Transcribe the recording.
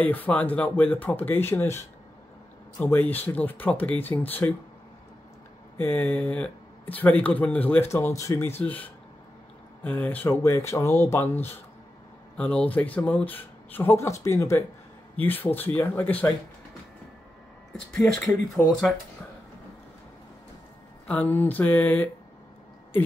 Of finding out where the propagation is and where your signal's propagating to. It's very good when there's a lift on 2 meters, so it works on all bands and all data modes. So I hope that's been a bit useful to you. Like I say, it's PSKReporter, and if